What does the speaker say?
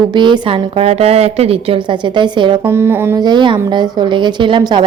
ডুবিয়ে স্নান করাটার একটা রিচুয়ালস আছে, তাই সেরকম অনুযায়ী আমরা চলে গেছিলাম সবাই।